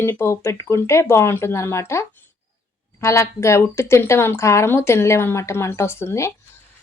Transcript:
పోపు పెట్టుకుంటే బాగుంటుంది అనమాట. అలా ఉట్టి తింటే మనం కారము తినలేమన్నమాట, మంట వస్తుంది.